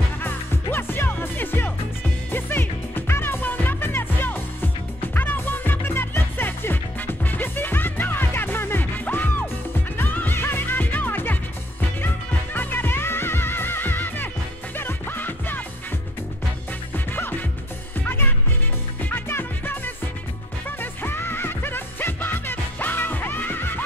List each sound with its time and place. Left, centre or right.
0.2 s music: left
12.5 s music: left
16.9 s music: left